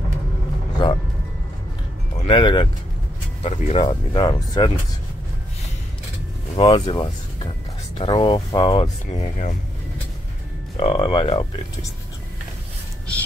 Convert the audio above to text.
Za ponedjeljak, prvi radni dan u sedmici. Vozila su katastrofa od snijega. Joj, valja opet čistiti.